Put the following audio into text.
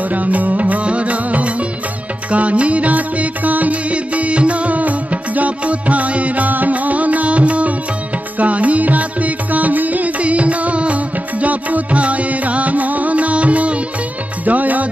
ରାମ ହର। କାହିଁ ରାତି କାହିଁ ଦିନ ଜପୁଥାଏ ରାମ ନାମ, କାହିଁ ରାତି କାହିଁ ଦିନ ଜପୁଥାଏ ରାମ ନାମ। ଜୟ।